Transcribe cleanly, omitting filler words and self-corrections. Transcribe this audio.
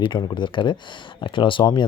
Edit ஒன்று கொடுத்துருக்காரு. ஆக்சுவலாக சுவாமி.